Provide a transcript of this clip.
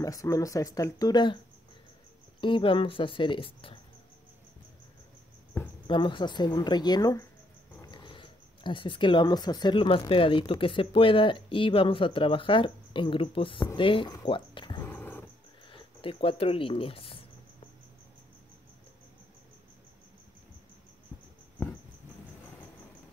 Más o menos a esta altura, y vamos a hacer esto. Vamos a hacer un relleno, así es que lo vamos a hacer lo más pegadito que se pueda y vamos a trabajar en grupos de 4 líneas.